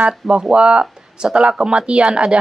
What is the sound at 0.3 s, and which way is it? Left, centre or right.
A woman's voice, right.